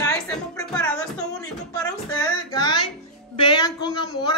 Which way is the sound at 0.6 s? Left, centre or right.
Centre.